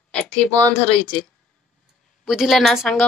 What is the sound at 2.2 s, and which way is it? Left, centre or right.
Speech, centre.